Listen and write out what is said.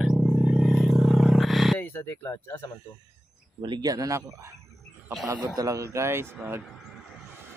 Sa declutch, asa man to? Baligya na nako. Kapagod talaga guys. Pag